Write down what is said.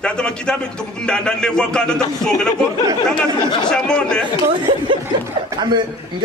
Tata Makita mpe ndanda nlemvo kanda ta kusongela ko. Tanga sia monde. Ame, nge.